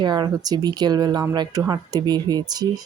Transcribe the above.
আর হচ্ছে বিকেলবেলা আমরা একটু হাঁটতে বের হয়েছি।